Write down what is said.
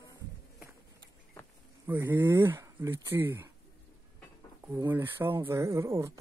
Hei hi lychee kung a ni sang ve er awr.